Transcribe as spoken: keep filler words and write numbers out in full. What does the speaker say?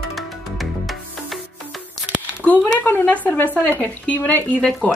Cubre con una cerveza de jengibre y decora.